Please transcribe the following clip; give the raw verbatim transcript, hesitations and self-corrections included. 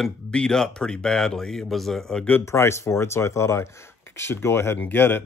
Beat up pretty badly. It was a, a good price for it, so I thought I should go ahead and get it.